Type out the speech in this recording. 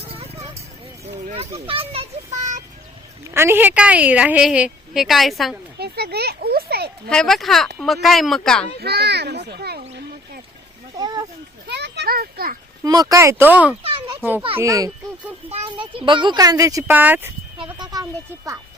कांद्याची पात. आणि हे काय इरा, हे हे हे काय सांग. हे सगळे ऊस आहेत. हाय बघ, हा मका आहे, मका. हा, मका आहे, मका. हे बघा, मका. मका आहे तो. कांद्याची पात. ओके. कांद्याची. बघू कांद्याची पात. हे बघा कांद्याची पात.